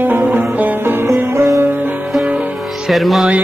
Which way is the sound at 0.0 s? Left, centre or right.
Right.